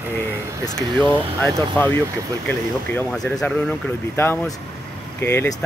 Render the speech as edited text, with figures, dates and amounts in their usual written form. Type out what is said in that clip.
Escribió a Héctor Fabio, que fue el que le dijo que íbamos a hacer esa reunión, que lo invitábamos, que él está.